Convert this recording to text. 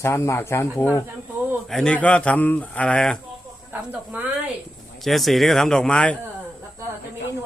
ชานหมากชานภู ชานภู ไอ้นี่ก็ทำอะไรอะ ตำดอกไม้ เจสีนี่ก็ทำดอกไม้ เออแล้วก็จะมีหนวด